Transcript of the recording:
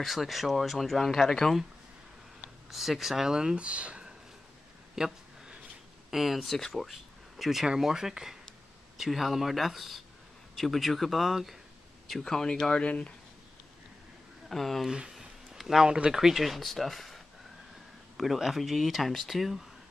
Slick Shores, 1 Drowned Catacomb, 6 islands, yep, and 6 forests. 2 Terramorphic, 2 Halimar Depths, 2 Bojuka Bog, 2 Carney Garden. Now onto the creatures and stuff. Brutal Effigy times 2.